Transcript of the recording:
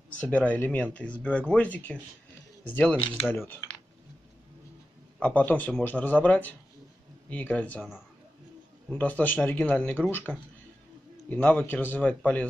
Собирая элементы и забивая гвоздики, сделаем звездолет. А потом все можно разобрать и играть заново. Ну, достаточно оригинальная игрушка. И навыки развивать полезно.